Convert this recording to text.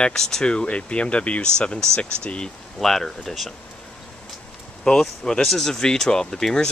Next to a BMW 760 ladder edition. Both, well, this is a V12. The Beemer's